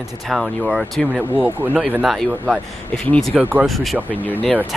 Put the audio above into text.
Into town, you are a 2-minute walk, well, not even that, you like, if you need to go grocery shopping, you're near a